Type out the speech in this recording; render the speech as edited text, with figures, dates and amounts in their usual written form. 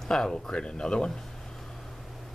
I will create another one.